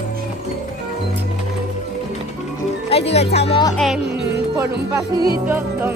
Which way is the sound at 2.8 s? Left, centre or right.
Left.